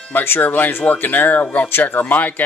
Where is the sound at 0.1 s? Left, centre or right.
Left.